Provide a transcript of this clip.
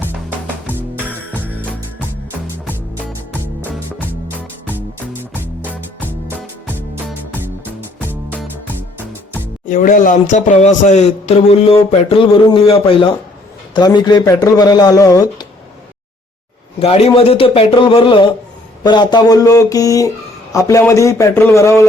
एवढ्या लांबचा प्रवास आहे तर बोललो पेट्रोल भरून घेऊया पहिला. तर आम्ही इकडे पेट्रोल भरायला आलो आहोत. गाडीमध्ये तर पेट्रोल भरलं, पण आता बोललो की आपल्यामध्ये पेट्रोल भरावं.